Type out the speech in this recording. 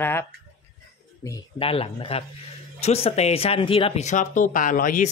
ครับ นี่ด้านหลังนะครับ ชุด station ที่รับผิดชอบตู้ปลา